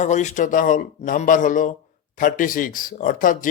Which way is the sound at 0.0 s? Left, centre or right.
Left.